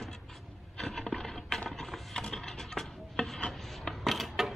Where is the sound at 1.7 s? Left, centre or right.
Centre.